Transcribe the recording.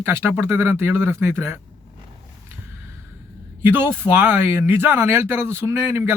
ಕಷ್ಟಪಡ್ತಾ ಇದ್ದಾರೆ ಅಂತ ಹೇಳಿದ್ರೆ ಸ್ನೇಹಿತರೆ, ಇದು ನಿಜ. ನಾನು ಹೇಳ್ತಾ ಇರೋದು ಸುಮ್ಮನೆ ನಿಮಗೆಲ್ಲ.